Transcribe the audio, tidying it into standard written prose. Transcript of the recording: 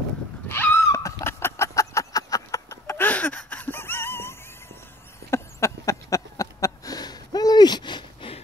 Ellie!